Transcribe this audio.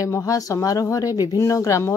ମହାସମାରୋହରେ ବିଭିନ୍ନ ଗ୍ରାମ।